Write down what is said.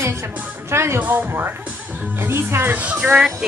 I'm trying to do homework, and he's kind of distracting.